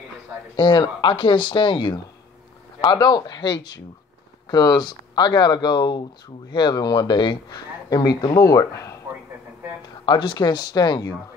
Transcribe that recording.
And I can't stand you. I don't hate you, because I got to go to heaven one day and meet the Lord. I just can't stand you.